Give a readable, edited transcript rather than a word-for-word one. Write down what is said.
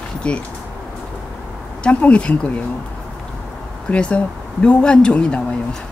이게 짬뽕이 된 거예요. 그래서 묘환종이 나와요.